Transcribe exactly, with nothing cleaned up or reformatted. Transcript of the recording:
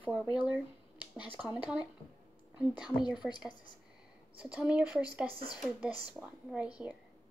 Four-wheeler. It has comment on it. And tell me your first guesses. So tell me your first guesses for this one right here.